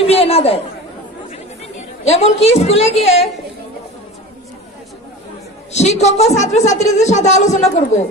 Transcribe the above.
বিয়ে না দেয়। এমনকি স্কুলে গিয়ে শিক্ষক ও ছাত্রছাত্রীদের সাথে আলোচনা করব।